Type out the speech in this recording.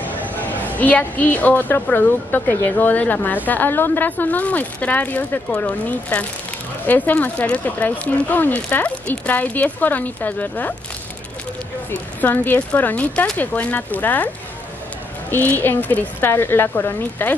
Y aquí otro producto que llegó de la marca Alondra son los muestrarios de coronita. Este muestrario que trae 5 uñitas y trae 10 coronitas, ¿verdad? Sí. Son 10 coronitas, llegó en natural y en cristal la coronita.